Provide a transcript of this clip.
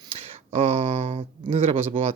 Не треба забувати.